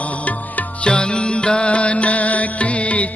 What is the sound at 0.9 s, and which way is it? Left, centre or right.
Music, left.